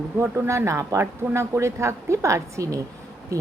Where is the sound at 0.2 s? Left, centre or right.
Right.